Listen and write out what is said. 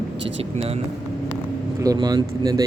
Check na na. Floor mounted na.